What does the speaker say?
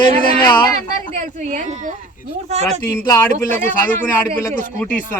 అదేవిధంగా ప్రతి ఇంట్లో ఆడపిల్లకు, చదువుకునే ఆడపిల్లకు స్కూటీ ఇస్తాను.